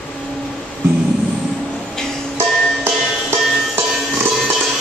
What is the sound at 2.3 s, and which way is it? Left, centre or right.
Music, right.